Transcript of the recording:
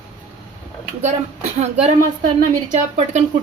गरम गरम असताना मिरच्या पटकन.